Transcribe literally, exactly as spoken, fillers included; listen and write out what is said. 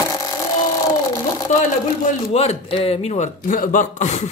اوه نقطة لبلبل ورد. آه مين ورد؟ برق.